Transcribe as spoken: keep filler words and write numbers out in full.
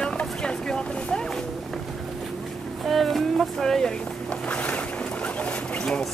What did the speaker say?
Maske jeg skulle ha til dette? Eh, Maske var det Jørgensen.